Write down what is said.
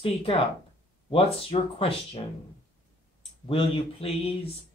Speak up. What's your question? Will you please?